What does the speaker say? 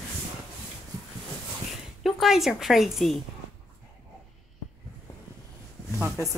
You guys are crazy. This